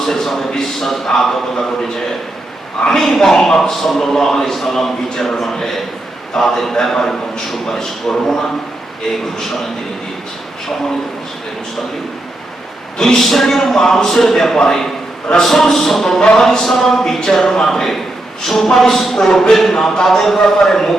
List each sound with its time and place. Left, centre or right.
0.0 s a man's voice: centre
2.9 s a man's voice: centre
13.1 s a man's voice: centre
15.4 s a man's voice: centre
17.7 s a man's voice: centre